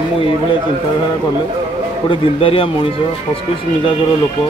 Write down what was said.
ମୁଁ ଏଇଭଳିଆ ଚିନ୍ତାଧାରା କଲେ ଗୋଟେ ଦିଲଦାରିଆ ମଣିଷ, ଖସଖୁସ ମିଜାଜର ଲୋକ।